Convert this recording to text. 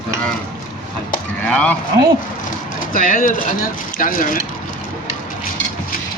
แก้ว เอา ใส่อันนี้จานเหลืองนะ